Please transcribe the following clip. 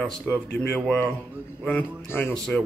Stuff. Give me a while. Well, I ain't gonna say a